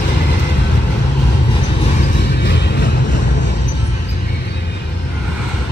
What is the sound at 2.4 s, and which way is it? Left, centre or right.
Vehicle, left.